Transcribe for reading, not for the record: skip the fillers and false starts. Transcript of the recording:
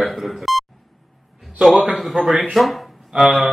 So welcome to the proper intro.